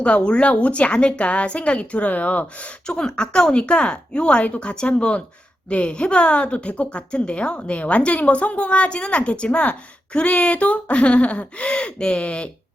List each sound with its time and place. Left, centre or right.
0.0 s a woman's voice: left
2.8 s a woman's voice: centre